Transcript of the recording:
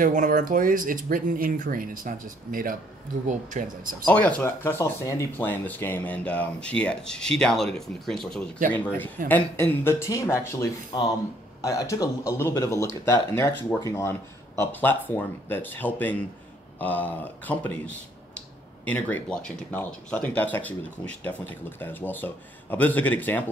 To one of our employees. It's written in Korean. It's not just made up Google Translate stuff. Oh yeah, so I saw Sandy playing this game, and she downloaded it from the Korean store, so it was a Korean version. Yeah. And the team actually, I took a little bit of a look at that, and they're actually working on a platform that's helping companies integrate blockchain technology. So I think that's actually really cool. We should definitely take a look at that as well. So but this is a good example.